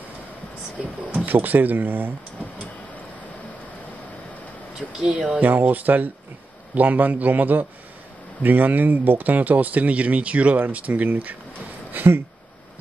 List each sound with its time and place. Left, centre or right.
1.1 s speech: right
5.0 s speech: centre
5.4 s speech: right
11.9 s a sound: right